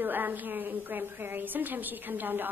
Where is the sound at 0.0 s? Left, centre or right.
Right.